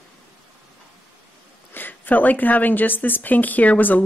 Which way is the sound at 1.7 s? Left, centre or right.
Left.